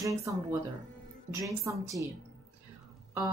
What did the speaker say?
Drink some water, drink some tea.